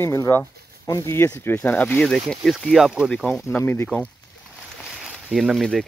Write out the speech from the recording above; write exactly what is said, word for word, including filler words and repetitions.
नहीं मिल रहा, उनकी ये सिचुएशन है। अब ये देखें, इसकी आपको दिखाऊं, नमी दिखाऊं, ये नमी देखें।